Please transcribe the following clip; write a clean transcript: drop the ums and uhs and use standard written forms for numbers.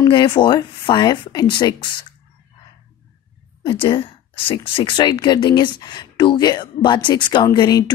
करें 4, 5 एंड 6। अच्छा 6 6 राइट कर देंगे। 2 के बाद 6 काउंट करें।